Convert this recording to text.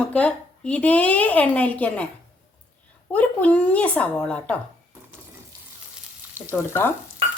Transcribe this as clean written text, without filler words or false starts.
നമുക്ക് ഇതേ എണ്ണയിലേക്ക് തന്നെ ഒരു കുഞ്ഞ് സവോള കേട്ടോ ഇട്ട് കൊടുക്കാം.